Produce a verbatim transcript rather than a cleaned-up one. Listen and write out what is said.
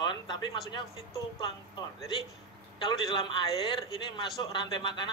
Tapi maksudnya fitoplankton. Jadi kalau di dalam air ini masuk rantai makanan.